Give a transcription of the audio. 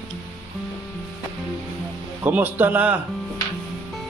Kumusta na?